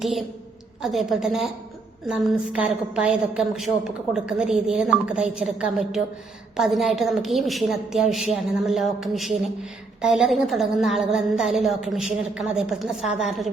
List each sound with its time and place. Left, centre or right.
0.0 s a woman's voice: centre